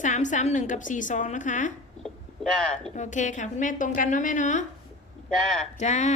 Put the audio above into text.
331กับ42นะคะ จ้า โอเคค่ะ คุณแม่ตรงกันเนาะแม่เนาะ จ้า จ้า